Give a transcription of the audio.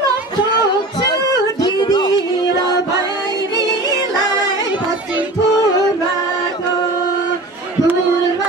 ठोक्छु दिदी र बहिनीलाई पश्चिम पूर्वको।